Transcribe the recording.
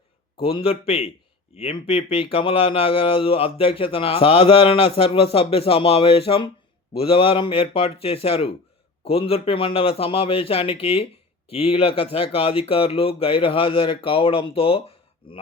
Kundurpi MPP కమలా నాగరాజు అధ్యక్షతన సాధారణ సర్వసభ్య సమావేశం బుధవారం ఏర్పాటు చేశారు. కుందుర్పి మండల సమావేశానికి కీలక శాఖ అధికారులు గైర్హాజరు కావడంతో.